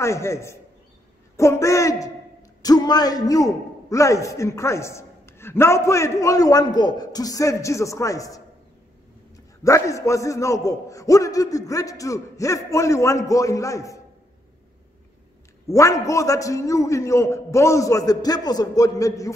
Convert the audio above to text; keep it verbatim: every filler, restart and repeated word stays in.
I have compared to my new life in Christ? Now Paul had only one goal, to serve Jesus Christ. That is was his now goal. Wouldn't it be great to have only one goal in life? One goal that you knew in your bones was the purpose of God made you.